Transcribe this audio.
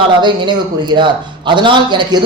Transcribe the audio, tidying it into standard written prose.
நினைவு கூறுகிறார். அதனால் எனக்கு.